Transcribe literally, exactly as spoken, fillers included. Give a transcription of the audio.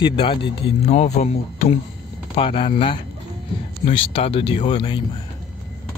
Cidade de Nova Mutum, Paraná, no estado de Roraima.